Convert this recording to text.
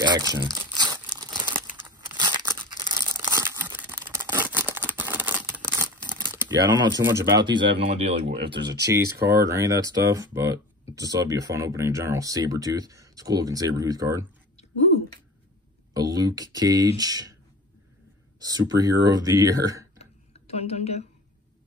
Action. Yeah, I don't know too much about these. I have no idea like if there's a chase card or any of that stuff, but just thought it'd be a fun opening in general. Sabretooth. It's a cool looking Sabretooth card. Ooh. A Luke Cage. Superhero of the Year. 2022.